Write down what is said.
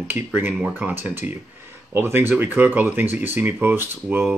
Keep bringing more content to you. All the things that we cook, all the things that you see me post will